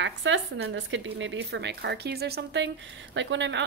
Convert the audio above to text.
Access, and then this could be maybe for my car keys or something, like when I'm out.